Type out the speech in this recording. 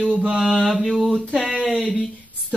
Ljubavlju tebi.